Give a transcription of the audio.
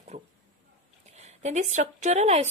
Group. Then the structural.